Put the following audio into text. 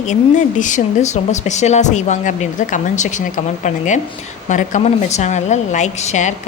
என்ன டிஷ் வந்து ரொம்ப ஸ்பெஷலாக செய்வாங்க அப்படின்றத கமெண்ட் செக்ஷனில் கமெண்ட் பண்ணுங்கள். மறக்காமல் நம்ம சேனலில் லைக், ஷேர்.